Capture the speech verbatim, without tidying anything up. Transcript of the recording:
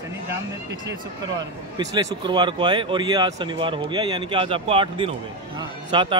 शनि धाम में पिछले शुक्रवार को। पिछले शुक्रवार को आए और ये आज शनिवार हो गया, यानी कि आज आपको आठ दिन हो गए। हाँ। सात।